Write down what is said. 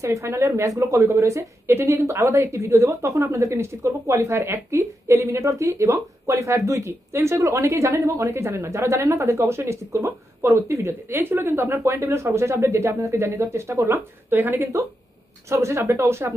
সেমিফাইনালের ম্যাচগুলো কবে কবে রয়েছে এটা নিয়ে কিন্তু আলাদা একটি ভিডিও দেবো, তখন আপনাদেরকে নিশ্চিত করবো কোয়ালিফায়ার 1 কি, এলিমিনেটর কি এবং কোয়ালিফায়ার 2 কি। তো এই বিষয়গুলো অনেকেই জানেন এবং অনেকেই জানেন না, যারা জানেন না তাদেরকে অবশ্যই নিশ্চিত করবো পরবর্তী ভিডিওতে। এই ছিল কিন্তু আপনার পয়েন্ট টেবিলের সর্বশেষ আপডেট, যেটা আপনাদেরকে জানিয়ে দেওয়ার চেষ্টা করলাম। তো এখানে কিন্তু সর্বশেষ আপডেটটা অবশ্যই।